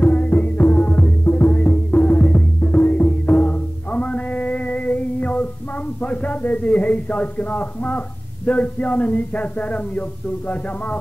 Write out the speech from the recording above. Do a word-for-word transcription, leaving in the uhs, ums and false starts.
Aman ey Osman Paşa dedi, hey şaşkın ahmak, dört yanını keserim yoktur kaşamak.